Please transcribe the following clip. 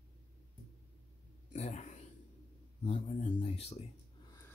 There. That went in nicely.